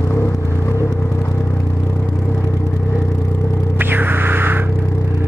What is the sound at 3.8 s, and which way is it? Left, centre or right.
Music, right.